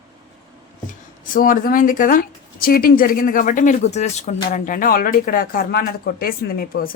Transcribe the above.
So అర్థమైంది కదా, cheating జరిగింది కాబట్టి మీరు గుర్తు తెచ్చుకుంటున్నారంట అండి. ఆల్రెడీ ఇక్కడ కర్మ అన్నది కొట్టేసింది మీ పర్సన్.